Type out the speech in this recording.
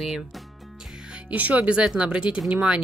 Еще обязательно обратите внимание